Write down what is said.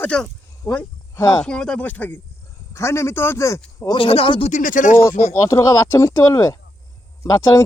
আচ্ছা ওই হ্যাঁ। সময় তাই বসে থাকি, খাই না মিথ্যে হচ্ছে। ওর সাথে আরো দু তিনটে ছেলে। ও অত টাকা বাচ্চা মিথ্যে বলবে? বাচ্চারা।